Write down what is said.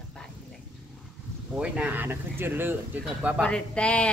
ไปเลย โอ้ย หน้านะคือจืดลืดจืดเถอะว่าบอก บ่ได้แต่